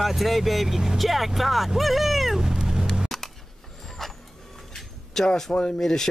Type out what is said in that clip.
Today, baby. Jackpot! Woohoo! Josh wanted me to show.